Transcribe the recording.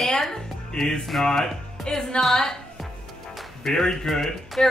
Dan is not very good.